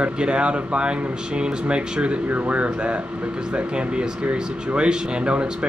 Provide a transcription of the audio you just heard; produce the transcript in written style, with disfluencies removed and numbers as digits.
To get out of buying the machine, just make sure that you're aware of that, because that can be a scary situation, and don't expect